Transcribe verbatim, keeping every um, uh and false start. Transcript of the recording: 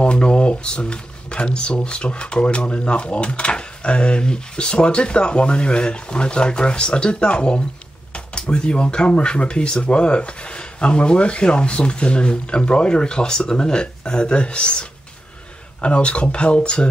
More notes and pencil stuff going on in that one. Um, so I did that one anyway, I digress. I did that one with you on camera from a piece of work, and we're working on something in embroidery class at the minute, uh, this, and I was compelled to